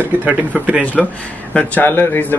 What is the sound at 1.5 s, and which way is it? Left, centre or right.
Speech, centre.